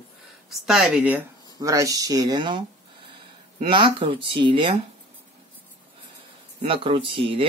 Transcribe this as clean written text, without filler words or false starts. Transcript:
Вставили в расщелину, накрутили, накрутили.